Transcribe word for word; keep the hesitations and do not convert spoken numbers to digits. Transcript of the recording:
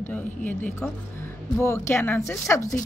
तो ये देखो वो क्या नाम से सब्जी।